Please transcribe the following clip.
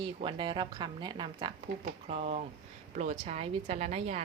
ควรได้รับคำแนะนำจากผู้ปกครอง โปรดใช้วิจารณญาณ